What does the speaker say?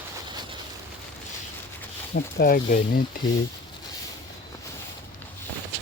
Naaiv daaih nqaic mingh tix.